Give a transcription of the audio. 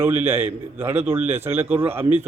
आहे, झाडं तोडलेली आहे, सगळं करून आम्ही.